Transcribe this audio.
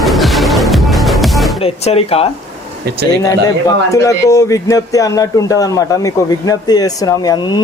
ఇప్పుడు హెచ్చరిక ఏంటంటే భక్తులకు విజ్ఞప్తి అన్నట్టు ఉంటది అనమాట. మీకు విజ్ఞప్తి చేస్తున్నాం, మీ.